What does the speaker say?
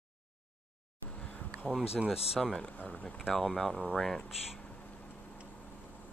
Homes in the summit of McDowell Mountain Ranch.